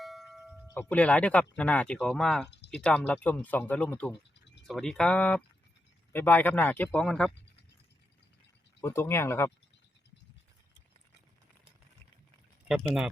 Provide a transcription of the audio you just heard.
ขอบคุณหลายๆเด้อครับนานาที่เขามาติดตามรับชมส่องตะลุ่มมาตุงสวัสดีครับ บ๊ายบายครับนาเก็บของกันครับ ฝนตกแห้งแล้วครับ ครับนานา